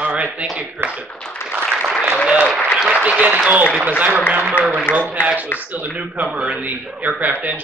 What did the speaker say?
All right, thank you, Christian. And I must be getting old because I remember when Ropax was still a newcomer in the aircraft engine.